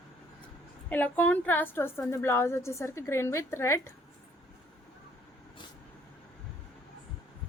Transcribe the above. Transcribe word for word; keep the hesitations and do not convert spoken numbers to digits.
ఇలా కాంట్రాస్ట్ వస్తుంది బ్లౌజ్ వచ్చేసరికి green with red.